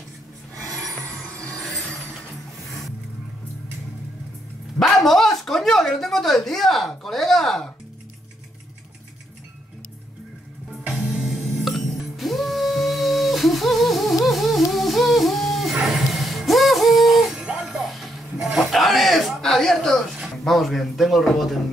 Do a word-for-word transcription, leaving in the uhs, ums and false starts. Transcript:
¡Vamos, coño! Que no tengo todo el día, colega. ¡Botones abiertos! Vamos bien, tengo el robot en...